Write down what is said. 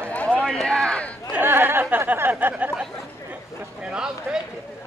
Oh, yeah! And I'll take it.